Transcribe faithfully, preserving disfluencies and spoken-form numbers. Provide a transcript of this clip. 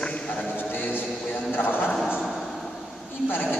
Para que ustedes puedan trabajarlos y para que